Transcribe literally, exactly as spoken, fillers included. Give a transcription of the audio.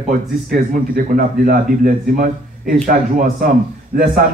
Nenpòt dis kenz moun ki te konn ap li Labib lè dimanch e chak jou ansanm. Lè samdi.